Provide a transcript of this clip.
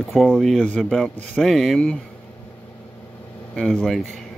The quality is about the same as like